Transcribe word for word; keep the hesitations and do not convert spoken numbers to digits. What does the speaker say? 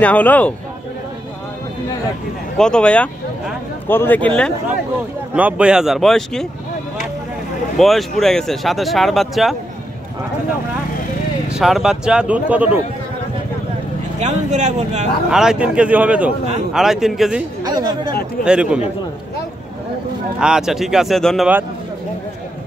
না হলো কত ভাইয়া? কত দিয়ে কিনলেন? নব্বই হাজার। বয়স কি? বয়স পুড়ে গেছে। সাথে ষাঁড় বাচ্চা, ষাঁড় বাচ্চা। দুধ কতটুক? কেমন করে বলবেন? আড়াই তিন কেজি হবে তো, আড়াই তিন কেজি এরকমই। আচ্ছা ঠিক আছে, ধন্যবাদ।